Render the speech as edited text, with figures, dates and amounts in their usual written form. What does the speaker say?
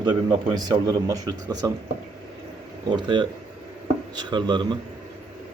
Burada benim Laponis yavrularım var. Şöyle tıklasam ortaya çıkarlar mı?